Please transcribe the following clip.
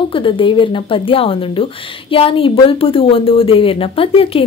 ಶೋಕುದ ದೇವೆರ್ನ ಪದ್ಯ ಒಂದುಂಡು. ಯಾನ್ ಈ ಬೊಲ್ಪುದು ಒಂದು ದೇವೆರ್ನ ಪದ್ಯಕ್ಕೆ.